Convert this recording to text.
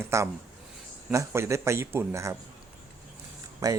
ต่ำ นะกว่าจะได้ไปญี่ปุ่นนะครับ ไป